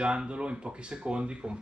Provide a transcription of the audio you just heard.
In pochi secondi con